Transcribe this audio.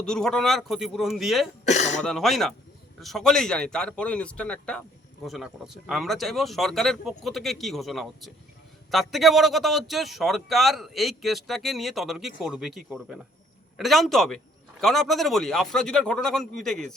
দুর্ঘটনার ক্ষতিপূরণ দিয়ে সমাধান হয় না, সকলেই জানি। তারপরে ইনস্ট্যান্ট একটা ঘোষণা করেছে। আমরা চাইবো সরকারের পক্ষ থেকে কি ঘোষণা হচ্ছে। তার থেকে বড় কথা হচ্ছে সরকার এই কেসটাকে নিয়ে তদারকি করবে কি করবে না, এটা জানতে হবে। কারণ আপনাদের বলি, আফরাজুলের ঘটনা এখন মিটে গিয়েছে।